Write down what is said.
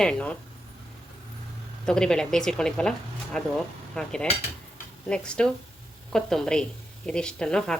ಹಣ್ಣು, ತೊಗರಿಬೇಳೆ ಬೇಯಿಸಿಟ್ಕೊಂಡಿದ್ವಲ್ಲ ಅದು ಹಾಕಿದೆ. ನೆಕ್ಸ್ಟು ಕೊತ್ತಂಬರಿ, ಇದಿಷ್ಟನ್ನು.